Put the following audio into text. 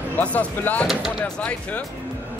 Was das Beladen von der Seite.